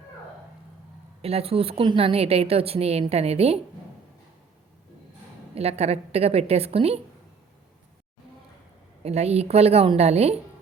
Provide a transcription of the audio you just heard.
ఇలా చూసుకుంటున్నాను ఎటైతే వచ్చింది ఏంటనేది. ఇలా కరెక్ట్గా పెట్టేసుకుని ఇలా ఈక్వల్గా ఉండాలి.